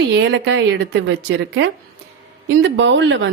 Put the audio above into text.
ஏலக்காய் எடுத்து வச்சிருக்கேன். இந்த பவுலில்.